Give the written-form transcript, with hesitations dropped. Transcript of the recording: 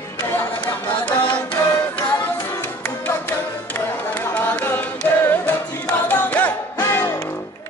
Faire la mer badingue,